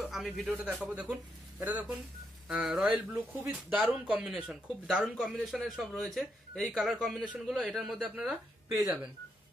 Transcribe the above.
আমি ভিডিওটা দেখাবো। দেখুন, এটা দেখুন রয়্যাল ব্লু, খুবই দারুণ কম্বিনেশন, খুব দারুণ কম্বিনেশনের সব রয়েছে। এই কালার কম্বিনেশন গুলো এটার মধ্যে আপনারা পেয়ে যাবেন।